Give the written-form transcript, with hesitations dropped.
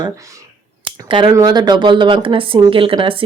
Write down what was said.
ᱠᱟᱨᱚᱱ ᱱᱚᱣᱟ ᱫᱚ ᱰᱚᱵᱚᱞ ᱫᱚ ᱵᱟᱝ ᱠᱟᱱᱟ, ᱥᱤᱝᱜᱮᱞ ᱠᱟᱱᱟ᱾